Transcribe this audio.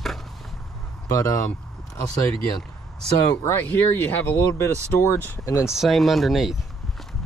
But I'll say it again. So right here you have a little bit of storage, and then same underneath.